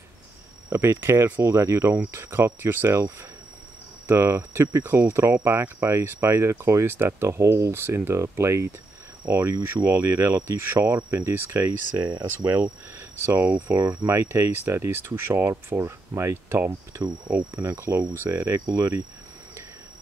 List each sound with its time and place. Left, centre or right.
0.7 s speech: right